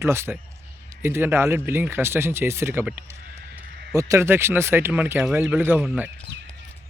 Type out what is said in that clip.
వస్తాయి. ఎందుకంటే already building construction చేస్తారు కాబట్టి. ఉత్తర దక్షిణ సైట్లు మనకి అవైలబుల్గా ఉన్నాయి.